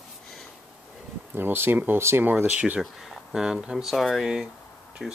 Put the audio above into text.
And we'll see more of this juicer. And I'm sorry, juicer.